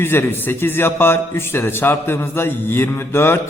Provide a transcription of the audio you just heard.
Üzeri 3 8 yapar. 3 ile de çarptığımızda 24.